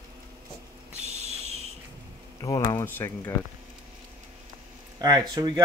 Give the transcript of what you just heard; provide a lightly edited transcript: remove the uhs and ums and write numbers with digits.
Hold on one second, guys. Alright, so we got